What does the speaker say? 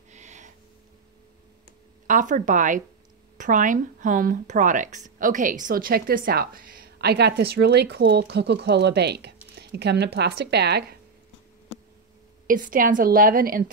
Offered by Prime Home Products. Okay, so check this out. I got this really cool Coca-Cola bank. It comes in a plastic bag. It stands 11 and